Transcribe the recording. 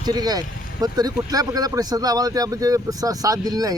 ठीक आहे, पण तरी कुठल्याही प्रकारच्या प्रशासनानं आम्हाला त्यामध्ये साथ दिली नाही.